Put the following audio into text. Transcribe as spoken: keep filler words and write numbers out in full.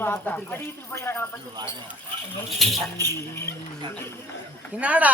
அடிக்கிறதுக்கு போயிறாங்களா பத்திரிக்கை. என்னடா?